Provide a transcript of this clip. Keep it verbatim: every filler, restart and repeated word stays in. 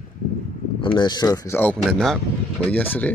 I'm not sure if it's open or not, but yes it is.